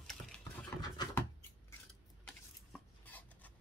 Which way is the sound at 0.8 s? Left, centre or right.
Centre.